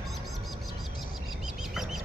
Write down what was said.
(no speech)